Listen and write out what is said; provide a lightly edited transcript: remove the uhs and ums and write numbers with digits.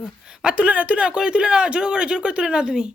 আর তুলে নাও, তুলে নাও, করে তুলে নাও, জোর করে জোর করে তুলে নাও তুমি।